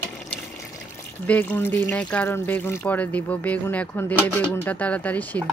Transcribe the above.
বেগুন দিই নাই, কারণ বেগুন পরে দিব। বেগুন এখন দিলে বেগুনটা তাড়াতাড়ি সিদ্ধ।